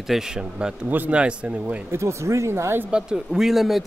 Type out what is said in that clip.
But it was nice anyway. It was really nice, but we limit.